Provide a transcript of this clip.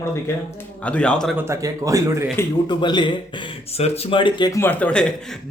ಮಾಡೋದಕ್ಕೆ ಅದು ಯಾವ ಥರ ಗೊತ್ತಾ ಕೇಕು? ಇಲ್ಲಿ ನೋಡ್ರಿ, ಯೂಟ್ಯೂಬಲ್ಲಿ ಸರ್ಚ್ ಮಾಡಿ ಕೇಕ್ ಮಾಡ್ತಾವಳೆ.